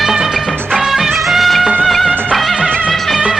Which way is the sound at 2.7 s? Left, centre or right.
Left.